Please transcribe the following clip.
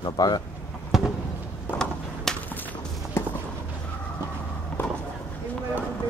No paga.